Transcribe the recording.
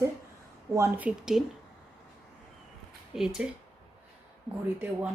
1:15, এই যে ঘড়িতে 1।